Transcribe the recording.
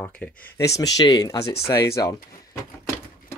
This machine, as it says on,